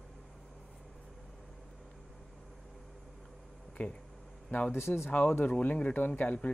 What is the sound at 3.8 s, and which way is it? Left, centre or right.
Speech, left.